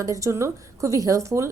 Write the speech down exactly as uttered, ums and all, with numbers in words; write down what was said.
জন্য খুবই হেল্পফুল।